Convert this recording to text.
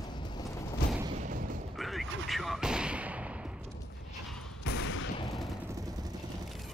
Very good shot.